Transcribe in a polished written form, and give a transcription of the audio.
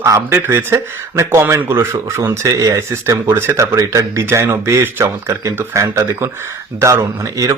Update হয়েছে, মানে কমেন্টগুলো শুনছে, এআই সিস্টেম করেছে। তারপরে এটার ডিজাইনও বেশ চমৎকার, কিন্তু ফ্যানটা দেখুন দারুণ, মানে এরকম।